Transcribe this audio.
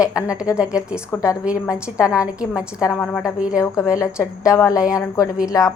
అన్నట్టుగా దగ్గర తీసుకుంటారు. వీరి మంచితనానికి మంచితనం అనమాట. వీళ్ళు ఒకవేళ చెడ్డ వాళ్ళు అయ్యారనుకోండి, వీళ్ళ.